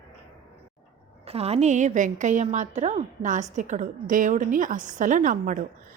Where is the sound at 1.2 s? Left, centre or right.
Right.